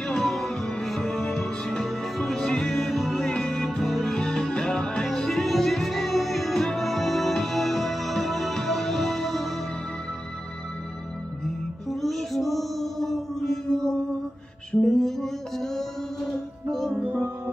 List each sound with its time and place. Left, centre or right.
0.0 s music: centre
11.4 s music: centre
16.9 s music: centre